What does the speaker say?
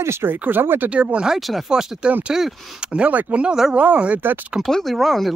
Magistrate. Of course, I went to Dearborn Heights and I fussed at them too. And they're like, well, no, they're wrong. That's completely wrong.